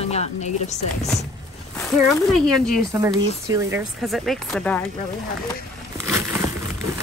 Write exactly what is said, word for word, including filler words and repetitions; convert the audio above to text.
Out negative six. Here, I'm gonna hand you some of these two liters because it makes the bag really heavy.